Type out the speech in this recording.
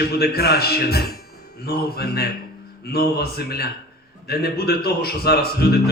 Буде краще небо, нове небо, нова земля, де не буде того, що зараз люди.